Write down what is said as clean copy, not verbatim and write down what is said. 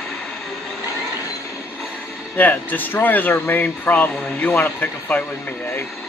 Yeah, Destoroyah's our main problem, and you want to pick a fight with me, eh?